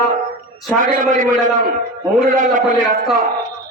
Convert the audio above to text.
చాగలమర్రి మండలం మూడురాళ్లపల్లి రస్తా.